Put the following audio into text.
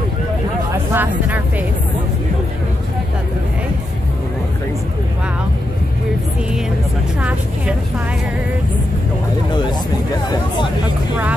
Laughs in our face. That's okay. Crazy. Wow. We've seen some trash can fires. I didn't know there's many death. A crap.